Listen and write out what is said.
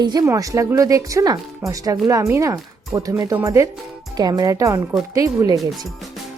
এই যে মশলাগুলো দেখছো না, মশলাগুলো আমি না প্রথমে তোমাদের ক্যামেরাটা অন করতেই ভুলে গেছি।